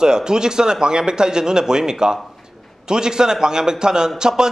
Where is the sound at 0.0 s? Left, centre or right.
Centre.